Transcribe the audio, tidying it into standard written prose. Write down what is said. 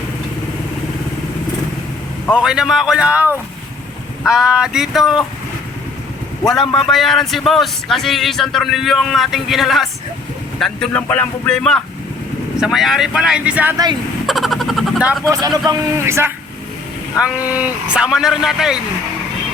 Okay na mga kulaw. Dito, walang babayaran si boss kasi isang tornilyo ang ating kinalas. Nandun lang pala ang problema. Sa may-ari pala, hindi sa atin. Tapos ano pang isa? Ang sama na rin natin.